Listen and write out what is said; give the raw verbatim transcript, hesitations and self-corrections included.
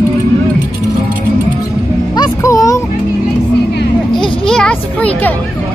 That's cool. Yeah, that's free. Good.